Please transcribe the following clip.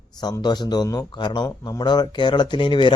സന്തോഷം തോന്നുന്നു. കാരണം നമ്മുടെ കേരളത്തിൽ ഇനി വരാൻ.